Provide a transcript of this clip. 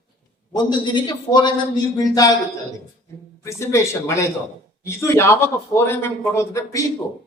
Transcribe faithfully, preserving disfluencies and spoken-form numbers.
ಒಂದು ದಿನಕ್ಕೆ four M M ನೀರು ಬೀಳ್ತಾ ಇರುತ್ತೆ ಅಲ್ಲಿ, ಪ್ರಿಸಿಪಿಟೇಷನ್ ಮಳೆದು. ಇದು ಯಾವಾಗ four M M ಕೊಡೋದ್ರೆ ಪೀಕು.